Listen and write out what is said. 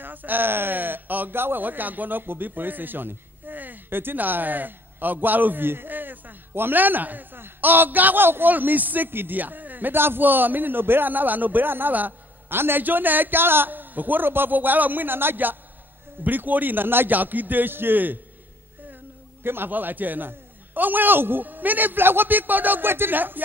Ọga wẹ wọ cha guọnọ kpo obi police station. Etinẹ ọguan rẹ ovie. Wọ mrẹ na? Ọga wẹ ohwo mi se kidia. Me da vuọ, mi ni nẹ obo ra na vwa, nẹ obo ra na vwa. Anẹ jo nẹ cha ra, ohwo Urhobo ọvo ghwa rọ mu enana dja. Bru ihwo ri nana dja ki de she. Ke mavọ vwa tiẹ na? O wẹn oghwu, mi ni vrẹ wo bi kpo do gu etinẹ.